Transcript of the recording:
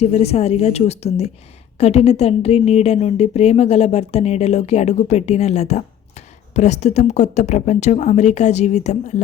చివరిసారిగా చూస్తుంది. కఠిన తండ్రి నీడ నుండి ప్రేమగల భర్త నీడలోకి అడుగుపెట్టిన లత. ప్రస్తుతం కొత్త ప్రపంచం అమెరికా జీవితం.